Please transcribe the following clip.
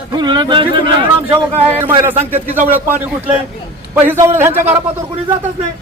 ग्रामसेवक आहे, महिला सांगतात की जवळ्यात पाणी घुसलंय, पण ही जवळ ह्यांच्या घरापात्र कोणी जातच नाही.